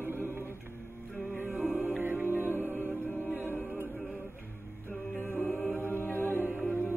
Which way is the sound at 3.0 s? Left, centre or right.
Left.